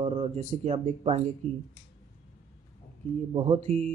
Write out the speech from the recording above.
और जैसे कि आप देख पाएंगे कि ये बहुत ही।